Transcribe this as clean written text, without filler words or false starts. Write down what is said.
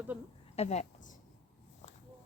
Mı? Evet.